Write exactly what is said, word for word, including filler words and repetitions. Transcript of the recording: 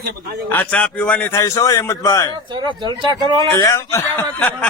આ ચા પીવાની થાય છે હો, હેમંતભાઈ. સરસ જલસા કરવાના. એમ?